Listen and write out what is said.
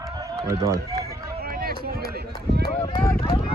Well done.